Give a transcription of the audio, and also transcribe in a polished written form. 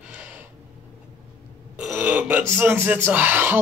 But since it's a